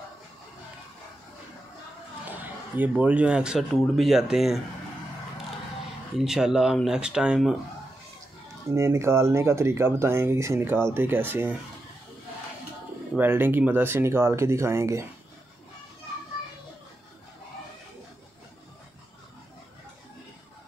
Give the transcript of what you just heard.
ये बोल्ट जो हैं अक्सर टूट भी जाते हैं। इंशाल्लाह हम नेक्स्ट टाइम इन्हें निकालने का तरीका बताएंगे कि इसे निकालते कैसे हैं, वेल्डिंग की मदद से निकाल के दिखाएंगे।